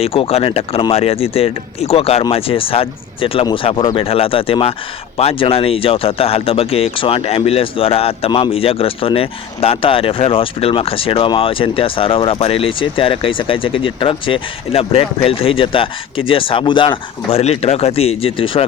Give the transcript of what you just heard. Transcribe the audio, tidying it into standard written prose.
Eco કારને ટક્કર મારી હતી. તે ઇકો કારમાં છે 7 જેટલા મુસાફરો બેઠેલા હતા, તેમાં 5 જણાને ઈજાઓ થતાં હાલ તબક્કે 108 એમ્બ્યુલન્સ દ્વારા આ તમામ ઈજાગ્રસ્તોને દાંતા રેફરલ હોસ્પિટલમાં ખસેડવામાં આવે છે અને ત્યાં સારવાર અપારેલી છે. ત્યારે કહી શકાય છે કે જે ટ્રક છે એના બ્રેક ફેલ થઈ જતા કે જે સાબુદાણ ભરેલી ટ્રક હતી જે ત્રિશુળા.